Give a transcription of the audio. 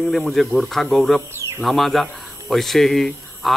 ने मुझे गोरखा गौरव नवाजा, वैसे ही।